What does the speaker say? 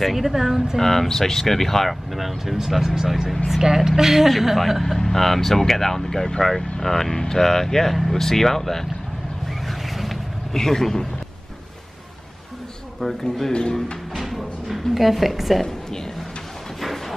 See the mountains. So she's going to be higher up in the mountains, so that's exciting. Scared. She'll be fine. So we'll get that on the GoPro, and yeah, we'll see you out there. Broken boot. I'm going to fix it. Yeah.